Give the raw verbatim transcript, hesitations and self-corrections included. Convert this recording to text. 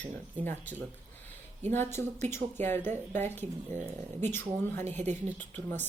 İnatçılık. İnatçılık birçok yerde belki birçoğunun hani hedefini tutturması.